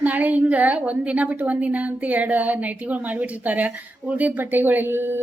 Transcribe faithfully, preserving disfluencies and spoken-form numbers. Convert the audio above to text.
ನಾಳೆ ಹಿಂಗೆ ಒಂದಿನ ಬಿಟ್ಟು ಒಂದಿನ ಅಂತ ಎರಡು ನೈಟಿಗಳು ಮಾಡಿಬಿಟ್ಟಿರ್ತಾರೆ. ಉಳ್ದಿದ್ದ ಬಟ್ಟೆಗಳೆಲ್ಲ.